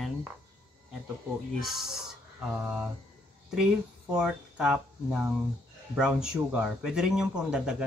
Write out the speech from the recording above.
Ito po is 3/4 cup ng brown sugar. Pwede rin yung pong dagdagan.